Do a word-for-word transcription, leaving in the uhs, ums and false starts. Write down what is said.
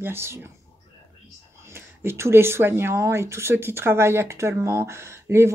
Bien sûr. Et tous les soignants et tous ceux qui travaillent actuellement, les